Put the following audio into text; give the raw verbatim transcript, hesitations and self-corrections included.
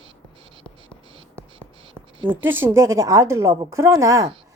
요 뜻인데 그냥 I'd love. 그러나.